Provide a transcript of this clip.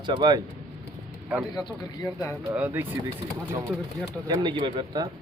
আচ্ছা ভাই, মাদিটা চোখের গিয়ার দেখেন। দেখছি দেখছি, খুব চমৎকার। মাদিটা চোখের গিয়ারটা দেখেন। কেমনে কি ভাই ব্যাটটা?